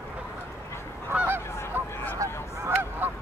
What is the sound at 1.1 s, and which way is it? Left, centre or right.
Goose, right.